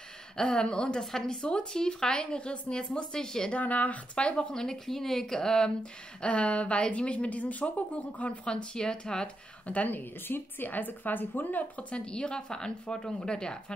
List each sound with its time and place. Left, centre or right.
0.4 s a woman's voice: left
3.5 s speech: left; by 5.7 s centre
5.8 s a woman's voice: left
8.5 s a woman's voice: left
9.7 s speech: left
11.9 s a woman's voice: left